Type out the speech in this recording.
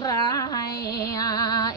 Rai.